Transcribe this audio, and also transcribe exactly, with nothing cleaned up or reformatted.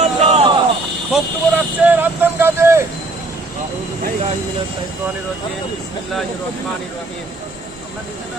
বক্তব্য রাখছেন আদনান গাজী। আউযু বিল্লাহি মিনাশ শাইতানির রাজিম। বিসমিল্লাহির রহমানির রহিম।